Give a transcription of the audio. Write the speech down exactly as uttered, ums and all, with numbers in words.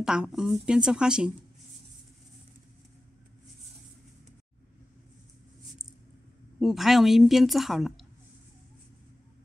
打嗯编织花型。五排我们已经编织好了。